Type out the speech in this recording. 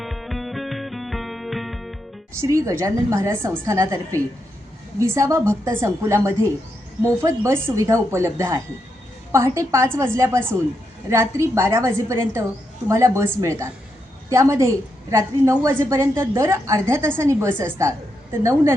श्री गजानन महाराज संस्थानातर्फे विसावा भक्त संकुलामध्ये मोफत बस सुविधा उपलब्ध आहे. पहाटे 5 वाजल्यापासून रात्री 12 वाजेपर्यंत तुम्हाला बस मिळतात. त्यामध्ये रात्री 9 वाजेपर्यंत दर अर्ध्या तासांनी बस असतात, तर 9.